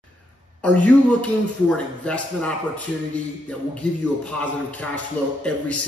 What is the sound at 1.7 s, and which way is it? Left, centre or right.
Speech, centre.